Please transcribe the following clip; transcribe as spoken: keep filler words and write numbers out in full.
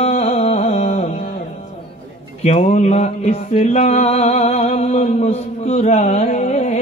क्यों न इस्लाम मुस्कुराए।